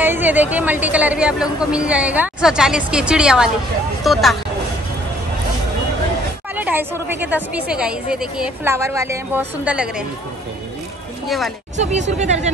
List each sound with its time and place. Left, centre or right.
0.0 s speech: centre
6.5 s a woman's voice: centre
11.2 s speech: centre
11.7 s speech: right